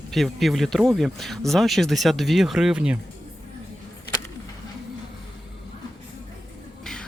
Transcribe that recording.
Півлітрові за 62 гривні.